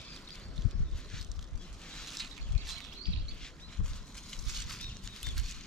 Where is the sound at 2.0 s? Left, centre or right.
Centre.